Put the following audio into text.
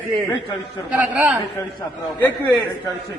4200 रुपये. 4211. 21. 4200.